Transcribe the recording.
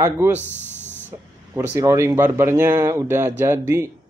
Agus, kursi rolling barbernya udah jadi.